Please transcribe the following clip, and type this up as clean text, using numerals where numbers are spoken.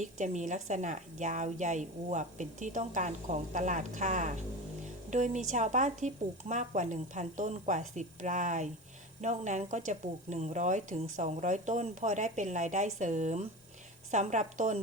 จะมีลักษณะยาวใหญ่อวบเป็นที่ต้องการของตลาดค่ะ โดยมีชาวบ้านที่ปลูกมากกว่า 1,000 ต้นกว่า 10 ราย นอกนั้นก็จะปลูก 100 ถึง 200 ต้นพอได้เป็นรายได้เสริม สำหรับต้น